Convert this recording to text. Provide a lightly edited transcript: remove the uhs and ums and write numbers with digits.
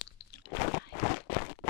Bye.